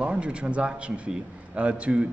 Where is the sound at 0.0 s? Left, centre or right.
Right.